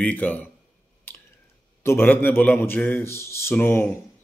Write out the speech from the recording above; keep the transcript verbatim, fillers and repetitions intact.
का। तो भरत ने बोला मुझे, सुनो।